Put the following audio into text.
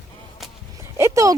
Ito.